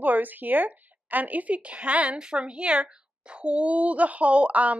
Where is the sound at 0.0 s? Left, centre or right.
Right.